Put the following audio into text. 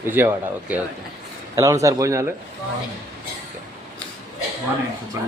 Vijayawada. Okay okay. ఎలా ఉంది sir భోజనాలు?